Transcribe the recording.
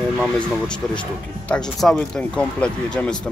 Mamy znowu 4 sztuki. Także cały ten komplet jedziemy z